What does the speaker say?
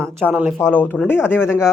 ఛానల్ని ఫాలో అవుతుండండి. అదేవిధంగా.